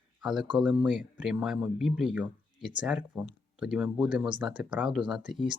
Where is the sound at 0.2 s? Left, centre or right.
Centre.